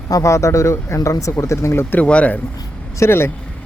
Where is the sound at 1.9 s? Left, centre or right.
Centre.